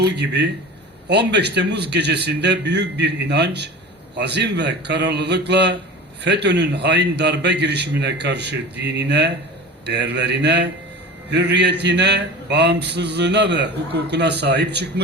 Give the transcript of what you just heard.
Gibi 15 Temmuz gecesinde büyük bir inanç, azim ve kararlılıkla FETÖ'nün hain darbe girişimine karşı dinine, değerlerine, hürriyetine, bağımsızlığına ve hukukuna sahip çıkmış.